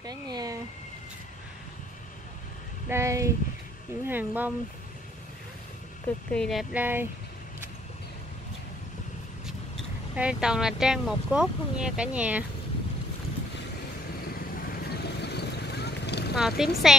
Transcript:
Cả nhà. Đây, những hàng bông cực kỳ đẹp đây. Đây toàn là trang một cốt không nha cả nhà. Màu tím sen.